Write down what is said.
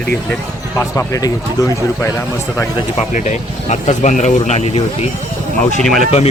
घेतलेत, पाच पापलेट घेतली 200 रुपयाला. मस्त ताजी ताजी पापलेट आहे. आत्ताच बंदरावरून आलेली होती. मावशीने मला कमी.